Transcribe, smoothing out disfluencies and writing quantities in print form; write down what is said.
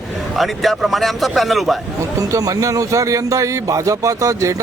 आणि त्याप्रमाणे आमचा पॅनल उभा आहे. मग तुमच्या म्हणण्यानुसार यंदाही भाजपाचा झेंडा.